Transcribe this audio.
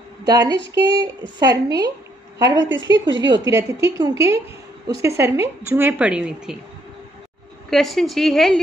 दानिश के सर में हर वक्त इसलिए खुजली होती रहती थी क्योंकि उसके सर में जुएं पड़ी हुई थी। क्वेश्चन जी है।